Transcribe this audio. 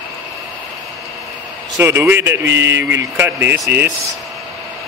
So the way that we will cut this is,